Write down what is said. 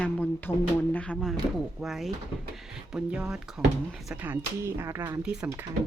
นำมนธงมนนะคะมาผูกไว้ บนยอดของสถานที่อารามที่สำคัญ